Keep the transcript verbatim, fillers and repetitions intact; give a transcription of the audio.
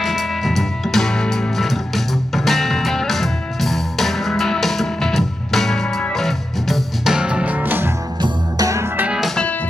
(no speech)